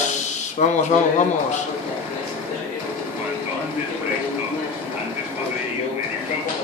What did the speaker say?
Vamos, vamos, vamos.